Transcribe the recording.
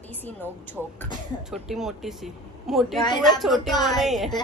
सी नोक झोंक. छोटी मोटी सी, मोटी तू है, छोटी वो नहीं है.